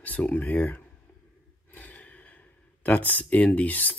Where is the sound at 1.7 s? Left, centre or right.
Centre.